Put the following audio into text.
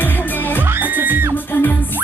어쩌지도 못하면서.